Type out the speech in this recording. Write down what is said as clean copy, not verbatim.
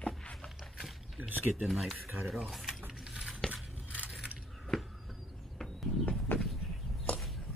Just get the knife, cut it off.